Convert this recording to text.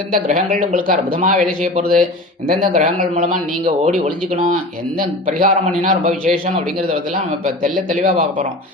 எந்த கிரகங்கள் உங்களுக்கு அற்புதமாக வேலை செய்ய போகிறது, எந்தெந்த கிரகங்கள் மூலமாக நீங்கள் ஓடி ஒளிஞ்சிக்கணும், எந்த பரிகாரம் பண்ணினா ரொம்ப விசேஷம் அப்படிங்கிறத பற்றிலாம் நம்ம இப்போ தெளிவாக பார்க்க போகிறோம்.